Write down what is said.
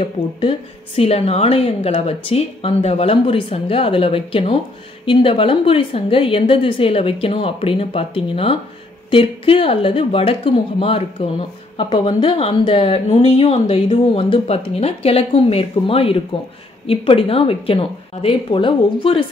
போட்டு சில நாணயங்களை வச்சு அந்த வலம்புரி சங்கை அதில் வைக்கணும். இந்த வலம்புரி சங்கை எந்த திசையில் வைக்கணும் அப்படின்னு பார்த்தீங்கன்னா தெற்கு அல்லது வடக்கு முகமாக இருக்கணும். அப்போ வந்து அந்த நுனியும் அந்த இதுவும் வந்து பார்த்திங்கன்னா கிழக்கும் மேற்குமா இருக்கும். இப்படி தான் வைக்கணும். அதே போல் ஒவ்வொரு